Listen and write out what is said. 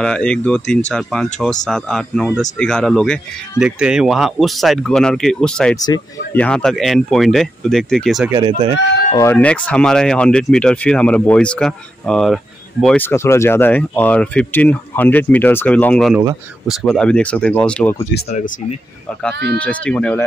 1 2 3 4 5 6 7 8 9 10 11 लोग हैं। देखते हैं वहाँ उस साइड गनर के उस साइड से यहाँ तक एंड पॉइंट है, तो देखते हैं कैसा क्या रहता है। और नेक्स्ट हमारा है 100 मीटर, फिर हमारा बॉयज़ का, और बॉयज़ का थोड़ा ज़्यादा है, और 1500 मीटर्स का भी लॉन्ग रन होगा। उसके बाद अभी देख सकते हैं गर्ल्स लोग का कुछ इस तरह का सीन है और काफ़ी इंटरेस्टिंग होने वाला है।